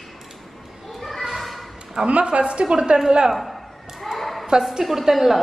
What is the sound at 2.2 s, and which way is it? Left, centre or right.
Speech, right.